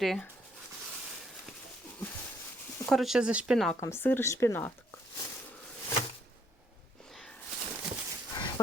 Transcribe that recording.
Коротше, зі шпінаком, сир шпінат.